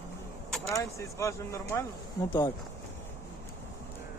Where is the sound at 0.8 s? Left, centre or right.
Centre.